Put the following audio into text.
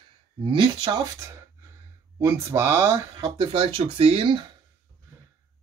nicht schafft. Und zwar habt ihr vielleicht schon gesehen,